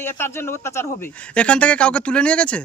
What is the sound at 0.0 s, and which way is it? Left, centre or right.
Speech, centre.